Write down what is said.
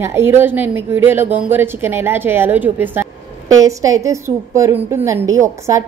ఈరోజు నేను మీకు వీడియోలో గోంగూర చికెన్ ఎలా చేయాలో చూపిస్తాను. టేస్ట్ అయితే సూపర్ ఉంటుందండి, ఒకసారి.